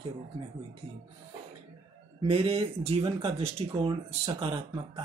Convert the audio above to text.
के रूप में हुई थी। मेरे जीवन का दृष्टिकोण सकारात्मकता।